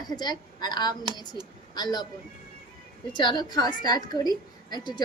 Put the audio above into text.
দেখা যাক। আর আম নিয়েছি আর লবণ। তো চলো খাওয়া স্টার্ট করি। একটু।